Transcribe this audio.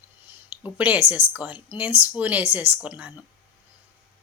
ఇప్పుడే వేసేసుకోవాలి. నేను స్పూన్ వేసేసుకున్నాను.